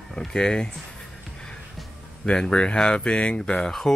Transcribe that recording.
Okay. Then we're having the